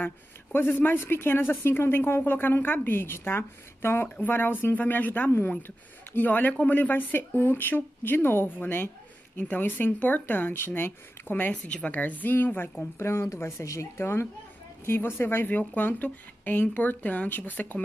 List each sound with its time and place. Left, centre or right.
0.0 s a woman's voice: left
11.6 s a woman's voice: left
13.0 s a woman's voice: left